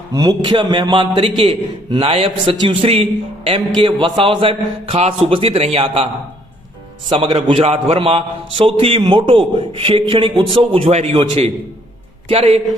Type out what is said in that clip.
મુખ્ય મહેમાન તરીકે નાયબ સચિવ શ્રી એમ.કે. વસાવા સાહેબ ખાસ ઉપસ્થિત રહ્યા હતા. સમગ્ર ગુજરાતભરમાં સૌથી મોટો શૈક્ષણિક ઉત્સવ ઉજવાઈ રહ્યો છે ત્યારે.